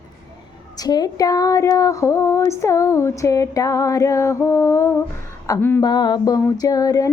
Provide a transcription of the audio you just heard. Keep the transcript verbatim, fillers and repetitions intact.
છેટા રહો સૌ છેટા રહો, અંબા બહુચર.